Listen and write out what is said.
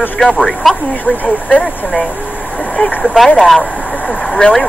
Discovery. Coffee usually tastes bitter to me. This takes the bite out. This is really,